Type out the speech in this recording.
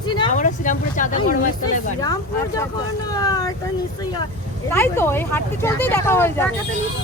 আমরা শ্রীরামপুরে চাঁদা বড় মাছতলায় বাড়ি। শ্রীরামপুর যখন তো নিশ্চয়ই তাই তো, এই হাঁটতে চলতেই দেখা হয়ে যাবে।